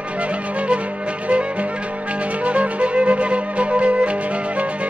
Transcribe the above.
(no speech)